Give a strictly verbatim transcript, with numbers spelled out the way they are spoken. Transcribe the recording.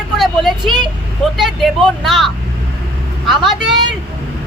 করে বলেছি, হতে দেব না। আমাদের।